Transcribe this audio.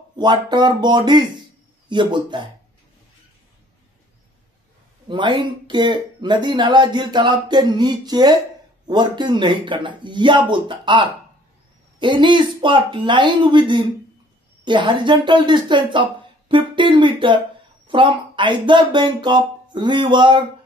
water bodies, ये बोलता है। माइन के नदी, नाला, झील, तालाब के नीचे वर्किंग नहीं करना, या बोलता है। Or any spot lying within a horizontal distance of 15 meter from either bank of river।